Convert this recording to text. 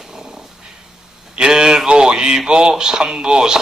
1부, 2부, 3부,